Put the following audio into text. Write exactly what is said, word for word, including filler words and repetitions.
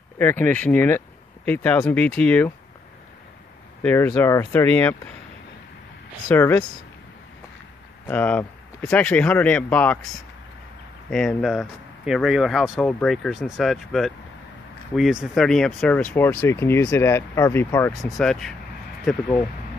Air conditioning unit, eight thousand B T U. There's our thirty amp service. Uh, it's actually a hundred amp box, and uh, you know, regular household breakers and such, but we use the thirty amp service for it so you can use it at R V parks and such. Typical.